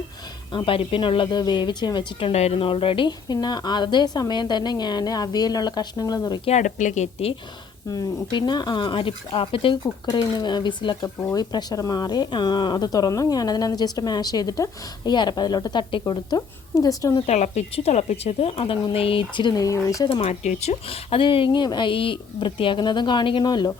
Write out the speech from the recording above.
പരിപ്പിനുള്ളത് വേവിച്ച് ഞാൻ വെച്ചിട്ടുണ്ടായിരുന്നു ഓൾറെഡി. പിന്നെ അതേ സമയം തന്നെ ഞാൻ അവിയലിനുള്ള കഷ്ണങ്ങൾ നുറുക്കി അടുപ്പിൽ കയറ്റി. പിന്നെ അരി അപ്പോഴത്തേക്ക് കുക്കറിൽ നിന്ന് വിസിലൊക്കെ പോയി പ്രഷർ മാറി. അത് തുറന്നു. ഞാനതിനകത്ത് ജസ്റ്റ് മാഷ് ചെയ്തിട്ട് ഈ അരപ്പതിലോട്ട് തട്ടി കൊടുത്തു. ജസ്റ്റ് ഒന്ന് തിളപ്പിച്ചു. തിളപ്പിച്ചത് അതങ്ങ് ഇച്ചിരി നെയ്യ് ഒഴിച്ച് അത് മാറ്റി വെച്ചു. അത് കഴിഞ്ഞ് ഈ വൃത്തിയാക്കുന്നതും കാണിക്കണമല്ലോ.